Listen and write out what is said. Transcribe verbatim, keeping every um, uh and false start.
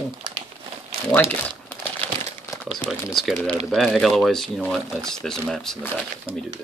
I like it. Of course, if I can just get it out of the bag, otherwise, you know what, that's there's a maps in the back. Let me do this.